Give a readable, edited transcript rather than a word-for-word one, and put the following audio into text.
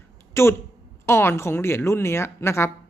จุดอ่อนของเหรียญรุ่นนี้นะครับ